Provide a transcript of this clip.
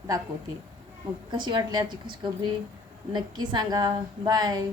दाखवते. मग कशी वाटली आजची खुशखबरी नक्की सांगा. बाय.